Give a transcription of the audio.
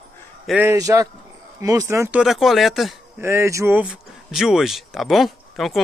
Já mostrando toda a coleta de ovo de hoje, tá bom? Então